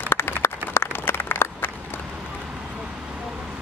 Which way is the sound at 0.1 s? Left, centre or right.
Left.